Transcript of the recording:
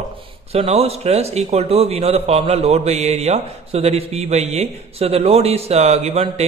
So now stress equal to, we know the formula, load by area, so that is P by A. So the load is given.